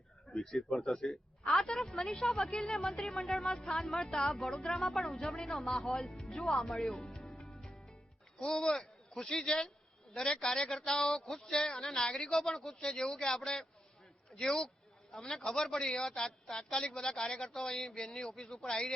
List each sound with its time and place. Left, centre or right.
0.3 s a man's voice: centre
3.8 s a man's voice: centre
5.8 s a man's voice: centre
6.4 s speech: centre
6.7 s music: centre
8.4 s a man's voice: centre